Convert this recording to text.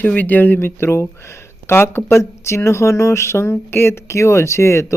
વિદ્યાર્થી મિત્રો, કાકપદ ચિહ્નનો સંકેત કયો છે? તો